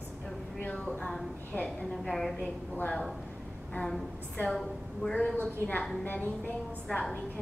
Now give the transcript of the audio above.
A real hit and a very big blow. So we're looking at many things that we can.